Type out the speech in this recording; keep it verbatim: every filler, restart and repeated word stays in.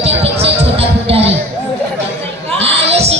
पेक्षा छोटा पुढारी. हा, ये.